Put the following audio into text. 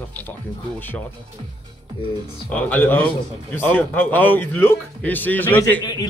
A fucking cool shot. It's Oh, you see how it look? He's looking. He